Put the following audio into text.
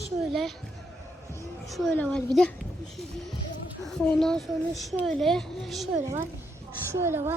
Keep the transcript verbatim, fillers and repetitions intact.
Şöyle. Şöyle var bir de. Ondan sonra şöyle, şöyle var. Şöyle var.